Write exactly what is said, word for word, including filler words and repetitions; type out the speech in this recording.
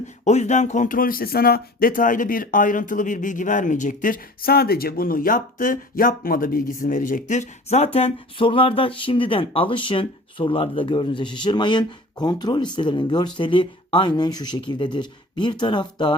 O yüzden kontrol listesi sana detaylı bir, ayrıntılı bir bilgi vermeyecektir. Sadece bunu yaptı, yapmadı bilgisini verecektir. Zaten sorularda şimdiden alışın. Sorularda da gördüğünüzde şaşırmayın. Kontrol listelerinin görseli aynen şu şekildedir. Bir tarafta